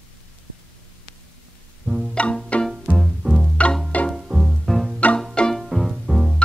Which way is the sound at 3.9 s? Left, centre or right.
Left.